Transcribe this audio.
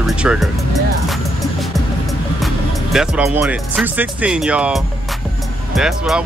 Trigger. Yeah. That's what I wanted. 216, y'all. That's what I